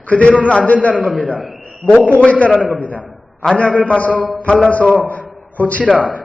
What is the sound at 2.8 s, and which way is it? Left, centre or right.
Speech, right.